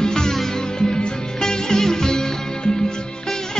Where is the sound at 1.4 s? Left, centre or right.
Centre.